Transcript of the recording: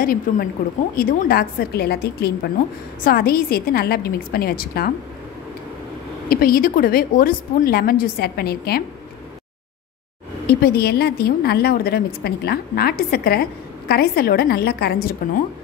Improvement கொடுக்கும். இதுவும் dark circle எல்லாத்தையும் க்ளீன் பண்ணும். ஸோ அதையும் சேர்த்து நல்லா அப்படி மிக்ஸ் பண்ணி வச்சுக்கலாம். இப்போ இது கூடவே ஒரு spoon lemon juice add பண்ணியிருக்கேன். இப்போ இது எல்லாத்தையும் நல்லா ஒரு தடவை மிக்ஸ் பண்ணிக்கலாம். நாட்டு சர்க்கரை கரைசலோட நல்லா கரைஞ்சிருக்கணும்.